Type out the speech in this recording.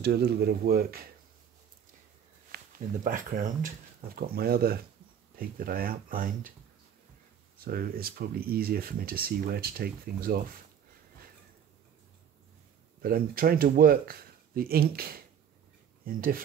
Do a little bit of work in the background. I've got my other pig that I outlined, so it's probably easier for me to see where to take things off. But I'm trying to work the ink in different